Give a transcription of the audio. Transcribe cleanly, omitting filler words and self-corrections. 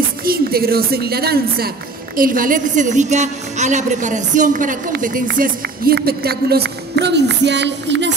Íntegros en la danza. El ballet se dedica a la preparación para competencias y espectáculos provincial y nacional.